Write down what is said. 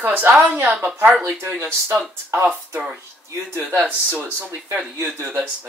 Because I am apparently doing a stunt after you do this, so it's only fair that you do this.